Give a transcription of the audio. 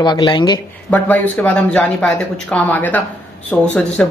करवा के लाएंगे। बट भाई उसके बाद हम जा नहीं पाए थे, कुछ काम आ गया था, सो उस वजह से।